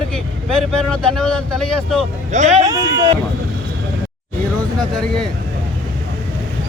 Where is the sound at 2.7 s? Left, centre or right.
Centre.